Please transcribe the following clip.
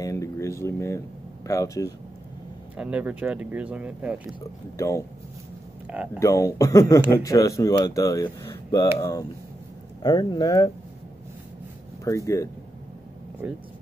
And the Grizzly Mint pouches. I never tried the Grizzly Mint pouches. Don't. Don't. Trust me when I tell you. But other than that, pretty good. Words?